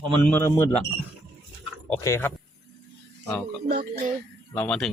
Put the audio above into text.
เพราะมันเริ่มมืดละ โอเคครับ เราก็ บอกเลย เรามาถึง